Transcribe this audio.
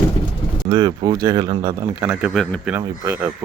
வந்து பூஜைகள்ன்றா தான் கணக்கு பேர் நிப்பினோம். இப்போ.